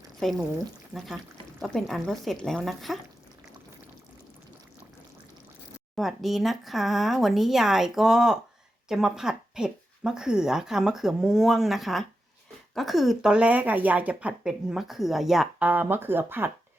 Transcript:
ใส่หมูนะคะ ก็เป็นอันว่าเสร็จแล้วนะคะ สวัสดีนะคะ วันนี้ยายก็จะมาผัดเผ็ดมะเขือค่ะมะเขือม่วงนะคะ ก็คือตอนแรกอะยายจะผัดเป็นมะเขือยะมะเขือผัด